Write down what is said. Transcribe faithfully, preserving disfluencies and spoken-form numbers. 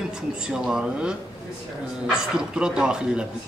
Funksiyaları struktura daxil elə.